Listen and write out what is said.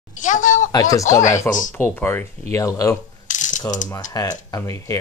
Yellow I just got back from a pool party. Yellow. The color of my hat. I mean hair.